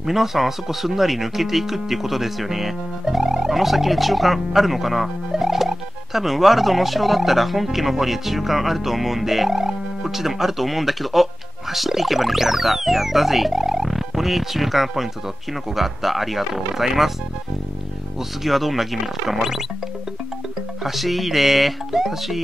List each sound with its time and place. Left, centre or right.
0.0 s speech: centre
18.4 s speech: centre
20.8 s speech: centre